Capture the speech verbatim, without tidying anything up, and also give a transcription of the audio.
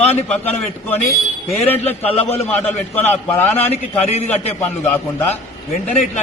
పక్కన పెట్టుకొని, పేరెంట్లకు కళ్ళబొల్లి మాటలు పెట్టుకొని, ఆ ప్రాణానికి ఖరీదు కట్టే పనులు కాకుండా వెంటనే ఇట్లా.